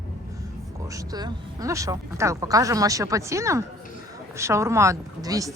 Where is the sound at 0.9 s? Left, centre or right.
Centre.